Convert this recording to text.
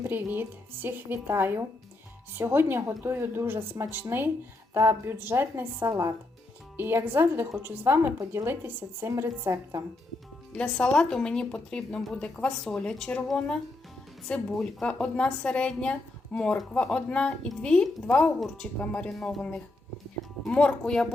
Привіт! Всіх вітаю! Сьогодні готую дуже смачний та бюджетний салат. І, як завжди, хочу з вами поділитися цим рецептом. Для салату мені потрібно буде квасоля червона, цибулька одна середня, морква одна і два огурчика маринованих. Моркву я